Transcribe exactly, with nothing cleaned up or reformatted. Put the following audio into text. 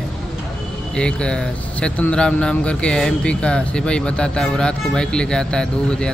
एक चेतन राम नाम करके एमपी का सिपाही बताता है, वो रात को बाइक लेके आता है, दो बजे।